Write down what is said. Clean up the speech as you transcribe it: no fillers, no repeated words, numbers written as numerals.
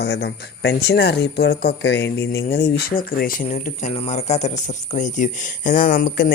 സ്വാഗതം. പെൻഷൻ അറിയിപ്പുകൾക്കൊക്കെ വേണ്ടി നിങ്ങൾ ഈ Vishnu creation YouTube channel മറക്കാത്തവർ subscribe ചെയ്യൂ. എന്നാൽ നമുക്ക്.